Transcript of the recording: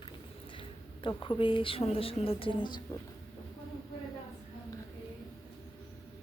তো খুবই সুন্দর সুন্দর জিনিসগুলো।